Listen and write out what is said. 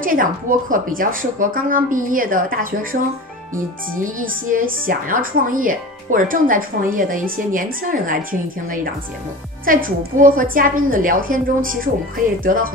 这档播客比较适合刚刚毕业的大学生，以及一些想要创业或者正在创业的一些年轻人来听一听的一档节目。在主播和嘉宾的聊天中，其实我们可以得到很。